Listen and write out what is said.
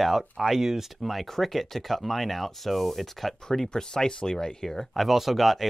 Out. I used my Cricut to cut mine out, so it's cut pretty precisely right here. I've also got a